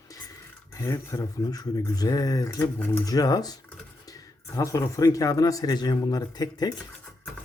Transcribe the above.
Her tarafını şöyle güzelce bulayacağız. Daha sonra fırın kağıdına sereceğim bunları tek tek.